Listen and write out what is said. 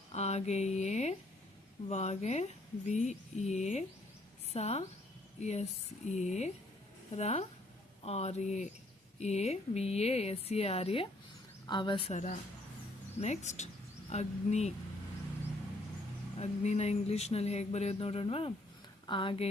ಆಗೆ A, Wage VA, ಸ SA, ರ RA, AVASARA, ಅವಸರ. ನೆಕ್ಸ್ಟ್ ಅಗ್ನಿ. ಅಗ್ನಿನ ಇಂಗ್ಲೀಷ್ನಲ್ಲಿ ಹೇಗೆ ಬರೆಯೋದು ನೋಡೋಣವಾ? ಆಗೆ.